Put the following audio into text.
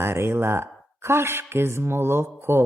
Варила кашки з молоком.